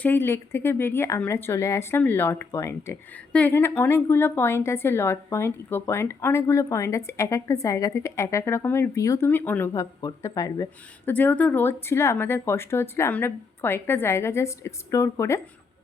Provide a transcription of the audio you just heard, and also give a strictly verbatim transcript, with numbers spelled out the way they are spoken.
সেই লেক থেকে বেরিয়ে আমরা চলে আসলাম লট পয়েন্টে। তো এখানে অনেকগুলো পয়েন্ট আছে, লট point, eco point, অনেকগুলো পয়েন্ট আছে। এক একটা জায়গা থেকে এক এক রকমের ভিউ তুমি অনুভব করতে পারবে। তো যেহেতু রোদ ছিল, আমাদের কষ্ট হচ্ছিলো, আমরা কয়েকটা জায়গা জাস্ট এক্সপ্লোর করে।